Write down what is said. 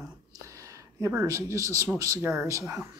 Yippers, he used to smoke cigars.